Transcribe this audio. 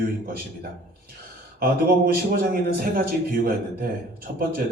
비유인 것입니다. 누가복음 15장에는 세 가지 비유가 있는데 첫 번째는